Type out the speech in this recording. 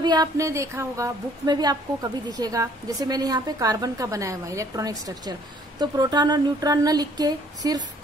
भी आपने देखा होगा, बुक में भी आपको कभी दिखेगा, जैसे मैंने यहाँ पे कार्बन का बनाया हुआ इलेक्ट्रॉनिक स्ट्रक्चर, तो प्रोटॉन और न्यूट्रॉन न लिख के सिर्फ